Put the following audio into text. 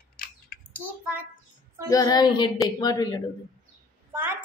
Keep what? You are having headache. What will you do then? What?